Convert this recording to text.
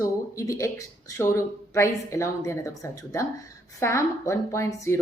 So ఇది ex showroom price ఎలా ఉంది అనేది ఒకసారి చూద్దాం. ఫ్యామ్ 1.0.